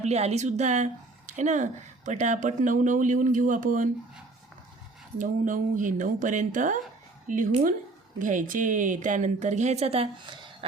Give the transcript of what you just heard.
आपली आलीसुद्धा है ना. पटापट 9 9 लिहून घेऊ आपण. 9 9 हे 9पर्यंत लिहून घ्यायचे. त्यानंतर घ्यायचं आता.